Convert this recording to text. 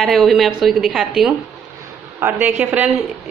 है वो भी मैं आप सभी को दिखाती हूँ। और देखिए फ्रेंड,